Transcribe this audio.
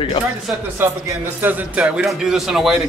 We tried to set this up again. This doesn't, we don't do this in a way to